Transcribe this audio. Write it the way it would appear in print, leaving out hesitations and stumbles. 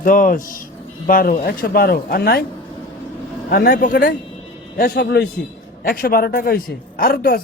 10, 12, 112। আর নাই, আর নাই পকেটে? এ সব লইছি। 112 টাকা হইছে। আরো তো আছে।